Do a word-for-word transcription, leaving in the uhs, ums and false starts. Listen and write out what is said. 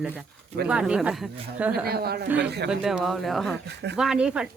ว่านี้พัด เพิ่นได้เว้าแล้ว ว่านี้พัด